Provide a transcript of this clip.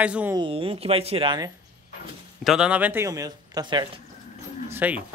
Mais um que vai tirar, né? Então dá 91 mesmo, tá certo. Isso aí.